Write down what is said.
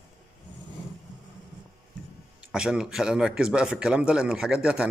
عشان خلينا نركز بقى في الكلام ده لأن الحاجات دي.